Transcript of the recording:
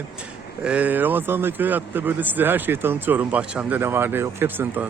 Ramazan'da köy hayatta böyle size her şeyi tanıtıyorum. Bahçemde ne var ne yok hepsini tanıtıyorum.